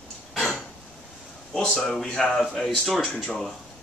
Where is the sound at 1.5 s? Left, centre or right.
Centre.